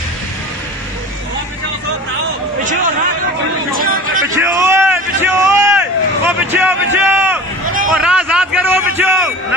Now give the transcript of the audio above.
پچھے ہو اوئے، پچھے ہو اوئے، او پچھے ہو، پچھے ہو، او راہ آزاد کرو، پچھے ہو۔